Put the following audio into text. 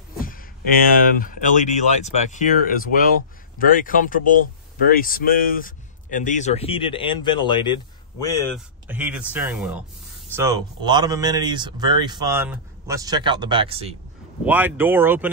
And LED lights back here as well. Very comfortable, very smooth. And these are heated and ventilated with a heated steering wheel. So a lot of amenities, very fun. Let's check out the back seat. Wide door opening.